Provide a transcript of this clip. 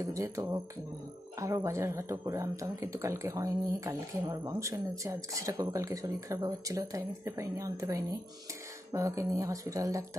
তো আরও বাজার ঘাটও করে আনতাম, কিন্তু কালকে হয়নি। কালকে আমার মাংস এনেছে, আজকে সেটা করবো। কালকে শরীর খারাপ হচ্ছিলো, তাই আমি দিতে পারিনি, আনতে পারিনি। বাবাকে নিয়ে হসপিটাল ডাক্তার।